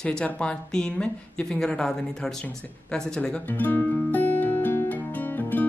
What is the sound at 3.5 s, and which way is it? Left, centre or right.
Music, left.